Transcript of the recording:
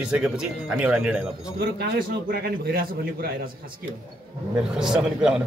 सकेपछि हामी एउटा निर्णयमा पुग्छौँ। काङ्ग्रेससँग कुराकानी भइरहेछ भन्ने कुरा आइरहेछ, खास के हो? मेरो कसैसँग पनि कुरा हुन।